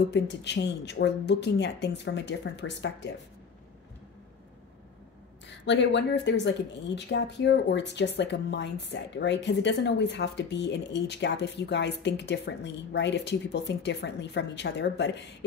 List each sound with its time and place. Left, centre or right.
0.1 s speech: left
5.5 s speech: left